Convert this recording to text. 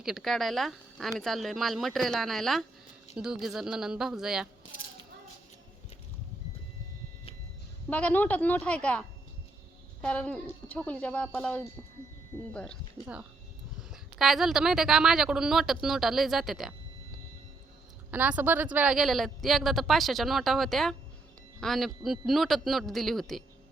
Ticket काढायला आम्ही चाललोय माल मटेरियल आणायला, दोघी जण ननंद भाऊजया. बघा नोटात नोट आहे का, कारण छोकलीच्या बापाला. बर जाऊ. काय झालं तर माहिती आहे का, माझ्याकडून नोटात नोटा लय जाते त्या, आणि असं बरेच वेळा गेलेल्या आहेत. एकदा तर 500च्या नोटा होत्या आणि नोटत नोट दिली होती.